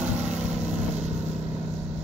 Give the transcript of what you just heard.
(no speech)